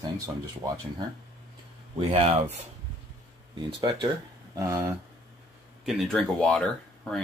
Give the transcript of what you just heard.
So I'm just watching her. We have the inspector getting a drink of water.